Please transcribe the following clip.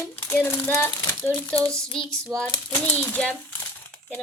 Yanımda Doritos Rix var. Bunu yiyeceğim.